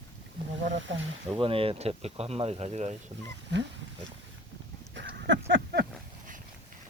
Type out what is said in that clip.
먹어라 땅. 이번에 백호 한 마리 가져가 있었나? 응?